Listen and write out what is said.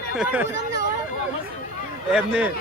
એમ નહીં.